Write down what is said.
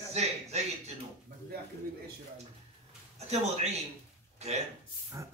זה ייתנו. אתם יודעים, כן?